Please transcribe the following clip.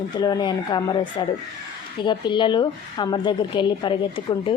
ఇంతలోనే వెనక అమర్ వస్తాడు. ఇక పిల్లలు అమర్ దగ్గరికి వెళ్ళి పరిగెత్తుకుంటూ.